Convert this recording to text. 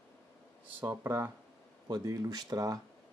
Só para poder ilustrar.